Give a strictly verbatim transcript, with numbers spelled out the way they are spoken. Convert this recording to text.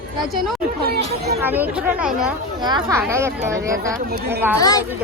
आणि इकडे नाही ना या साड्या घेतल्या आता.